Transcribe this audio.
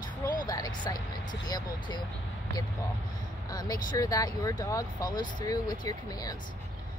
Control that excitement to be able to get the ball. Make sure that your dog follows through with your commands.